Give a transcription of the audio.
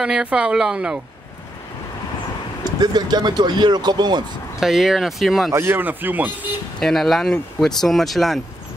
Down here for how long now? This can come into a year, a couple months. A year and a few months. A year and a few months. In a land with so much land.